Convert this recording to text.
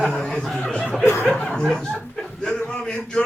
Dedim abi.